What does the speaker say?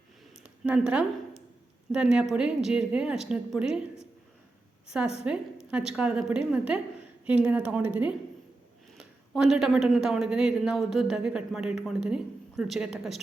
ನಂತರ ಧನಿಯಾ ಪುಡಿ, ಜೀರಿಗೆ, ಅರ್ಶಿನದ ಪುಡಿ, ಸಾಸಿವೆ, ಅಚ್ಚ ಖಾರದ ಪುಡಿ ಮತ್ತು ಹಿಂಗನ್ನು ತೊಗೊಂಡಿದ್ದೀನಿ. ಒಂದು ಟೊಮೆಟೊನ ತೊಗೊಂಡಿದ್ದೀನಿ. ಇದನ್ನು ಉದ್ದುದ್ದಾಗಿ ಕಟ್ ಮಾಡಿ ಇಟ್ಕೊಂಡಿದ್ದೀನಿ. ರುಚಿಗೆ ತಕ್ಕಷ್ಟು.